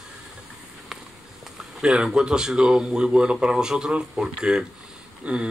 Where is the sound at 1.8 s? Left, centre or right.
Centre.